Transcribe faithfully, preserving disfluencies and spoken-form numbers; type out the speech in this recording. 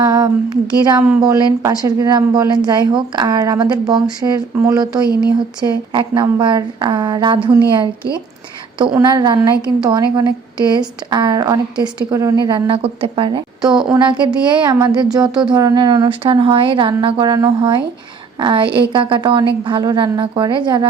গ্রাম বলেন, পাশের গ্রাম বলেন, যাই হোক। আর আমাদের বংশের মূলত ইনি হচ্ছে এক নাম্বার রাঁধুনি আর কি। তো ওনার রান্নায় কিন্তু অনেক অনেক টেস্ট, আর অনেক টেস্টি করে উনি রান্না করতে পারে। তো ওনাকে দিয়েই আমাদের যত ধরনের অনুষ্ঠান হয় রান্না করানো হয়। এই কাকাটা অনেক ভালো রান্না করে। যারা।